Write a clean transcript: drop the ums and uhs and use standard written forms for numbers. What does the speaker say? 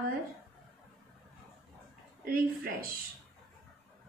Refresh.